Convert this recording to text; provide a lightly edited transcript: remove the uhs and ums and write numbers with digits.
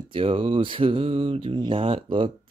Those who do not look